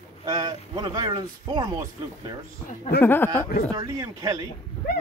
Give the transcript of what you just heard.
One of Ireland's foremost flute players, Mr. Liam Kelly.